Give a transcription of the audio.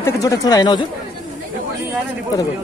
जोटा छोरा होइन हजुर?